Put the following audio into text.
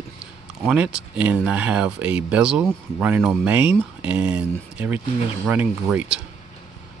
On it, and I have a bezel running on MAME, and everything is running great.